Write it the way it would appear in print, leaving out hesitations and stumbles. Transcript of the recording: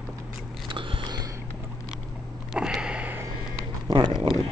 All right, let me.